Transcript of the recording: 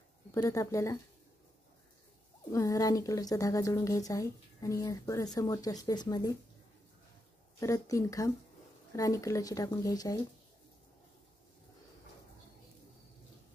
परत आपल्याला राणी कलरचा धागा जोडून घ्यायचा आहे आणि या परत समोरच्या स्पेसमध्ये परत 3 खांब राणी कलरचे टाकून घ्यायचे आहे.